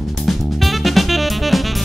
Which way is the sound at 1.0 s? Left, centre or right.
Centre.